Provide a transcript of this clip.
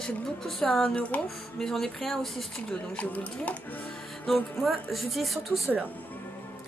J'achète beaucoup ceux à 1 euro, mais j'en ai pris un aussi studio, donc je vais vous le dire. Donc moi, j'utilise surtout ceux-là.